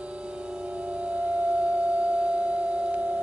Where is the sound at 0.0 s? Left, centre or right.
Right.